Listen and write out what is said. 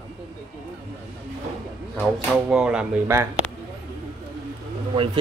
Hậu sâu vô là 13. Quay phía.